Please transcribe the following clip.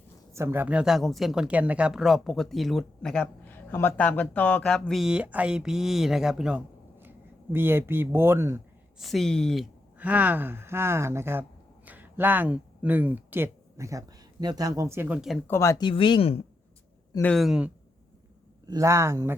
สำหรับแนวทางของเซียนขอนแก่นนะครับ รอบปกติหลุดนะครับเอามาตามกันต่อครับ VIP นะครับพี่น้อง VIP บน 4 5 5 นะครับ ล่าง 1 7 นะครับ แนวทางของเซียนขอนแก่นก็มาที่วิ่ง 1 ล่างนะ